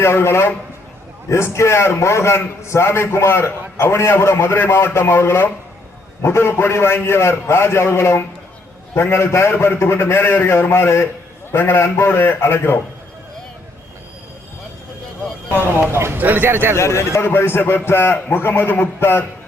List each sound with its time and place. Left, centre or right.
0.0 s a man's voice: left
15.9 s a man's voice: right
16.1 s a man's voice: right
16.7 s a man's voice: left